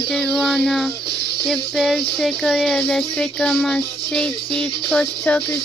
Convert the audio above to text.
Wanna. The best.